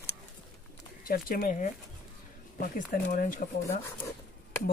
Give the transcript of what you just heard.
चर्चे में है पाकिस्तानी ऑरेंज का पौधा।